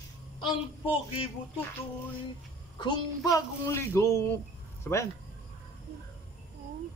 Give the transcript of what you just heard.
Ang pogi bututoy kung bagong ligo. Sabayan.